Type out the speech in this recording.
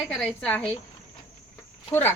काय करायचं आहे? खुराक.